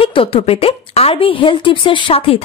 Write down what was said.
তথ্য পেতে আরবি হেলথ টিপসের সাথেই।